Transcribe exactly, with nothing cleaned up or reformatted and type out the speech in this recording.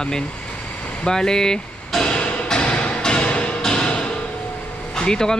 Amin. Bale, dito kami.